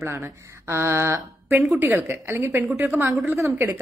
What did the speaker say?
ആണ്. പെൺകുട്ടികൾക്ക് അല്ലെങ്കിൽ പെൺകുട്ടികൾക്കും ആൺകുട്ടികൾക്കും നമുക്ക് എടുക്കാം.